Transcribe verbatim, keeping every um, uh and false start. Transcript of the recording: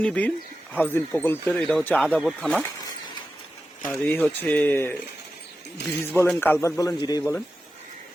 নিবিড় হাউজিং প্রকল্পের এটা হচ্ছে আদাবর থানা। আর এই হচ্ছে ব্রিজ বলেন, কালভার্ট বলেন, যেটাই বলেন।